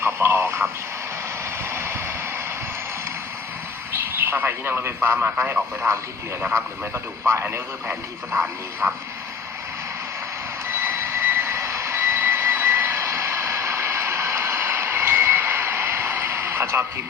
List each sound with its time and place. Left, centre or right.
0.0 s radio: right
1.7 s a sound: right
3.9 s a man's voice: right
5.8 s speech: right
10.7 s vehicle: right